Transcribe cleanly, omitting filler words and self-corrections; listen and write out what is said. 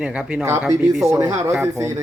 เนี่ยครับพี่น้องครับ BB โซใน500 ซีซี.